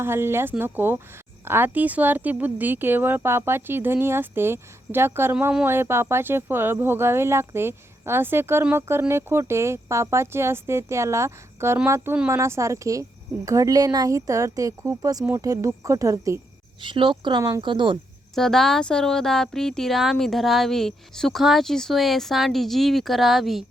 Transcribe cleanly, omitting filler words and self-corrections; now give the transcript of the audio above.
हल्ल्यास नको. अतिस्वार्थी बुद्धी केवळ पापाची धनी असते. ज्या कर्मामुळे पापाचे फळ भोगावे लागते असे कर्म करणे खोटे पापाचे असते. त्याला कर्मातून मनासारखे घडले नाही तर ते खूपच मोठे दुःख ठरते. श्लोक क्रमांक 2. सदा सर्वदा प्रीती रामी धरावी, सुखाची सोय सांडी जीवी करावी.